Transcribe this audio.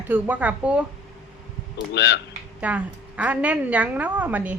ถืกบ่ค่ะปู่ ถูกแล้ว จ้า เน้นหยังเนาะบัดนี้